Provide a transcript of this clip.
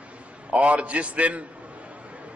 और जिस दिन।